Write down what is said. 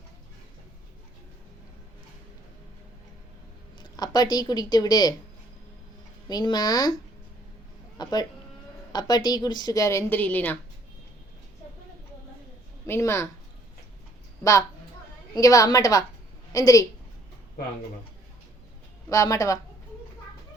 அப்பா டீ குடிக்கிட்டு விடு. மீனுமா, அப்பா டீ குடிச்சிட்டு இருக்காரு, எந்திரி. இல்லைனா மீனுமா வா, இங்கே வா, அம்மாட்ட வா, எந்திரி. வா, அங்கே வா. வா, அம்மாட்ட வா.